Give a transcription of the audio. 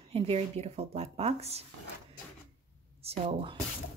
And very beautiful black box. So.